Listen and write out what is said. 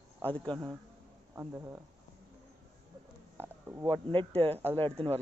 அதுக்கான அந்த நெட்டு அதெல்லாம் எடுத்துன்னு வரல.